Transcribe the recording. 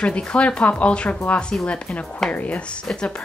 For the ColourPop Ultra Glossy Lip in Aquarius. It's a